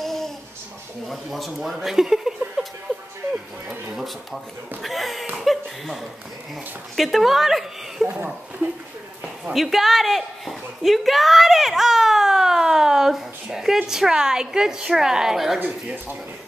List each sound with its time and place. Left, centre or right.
0.0 s babbling: centre
1.0 s speech: centre
3.9 s speech: centre
7.0 s speech: centre
9.5 s a sound: centre
13.8 s a woman's voice: centre
15.6 s speech: right